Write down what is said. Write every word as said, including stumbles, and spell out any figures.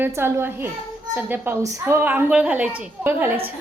चालू आहे सध्या पाऊस. हो, आंघोळ घालायची, आंघोळ घालायची.